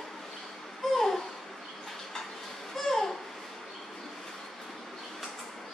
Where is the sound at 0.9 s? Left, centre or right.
Centre.